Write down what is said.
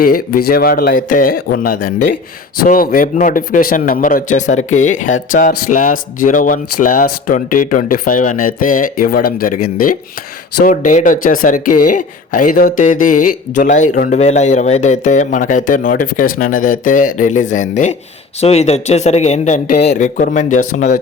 విజయవాడలో అయితే ఉన్నదండి. So web notification number వచ్చేసరికి HR/01/2025 అని అయితే ఇవ్వడం జరిగింది. సో డేట్ వచ్చేసరికి 5వ తేదీ జూలై 2025 అయితే మనకైతే నోటిఫికేషన్ అనేది అయితే రిలీజ్ అయింది. సో ఇది వచ్చేసరికి ఏంటంటే రిక్రూట్మెంట్ చేస్తున్నది.